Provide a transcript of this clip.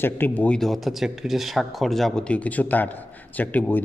চেকটি বৈধ, অর্থাৎ চেকটির স্বাক্ষর যাবতীয় কিছু তার চেকটি বৈধ।